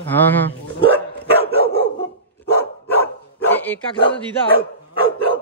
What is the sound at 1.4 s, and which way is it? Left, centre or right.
Dog, left.